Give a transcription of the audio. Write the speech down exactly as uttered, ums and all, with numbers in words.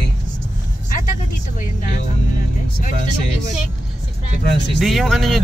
Ah, taga dito ba yun dati? Yung si Francis. Si Francis. Di yung ano nyo.